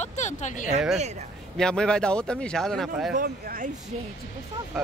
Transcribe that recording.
Tanto ali, ó. É, minha mãe vai dar outra mijada na praia. Vou... Ai, gente, por favor.